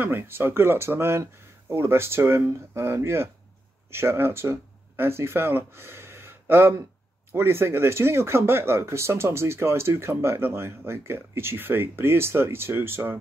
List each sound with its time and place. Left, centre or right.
0.0 s speech: right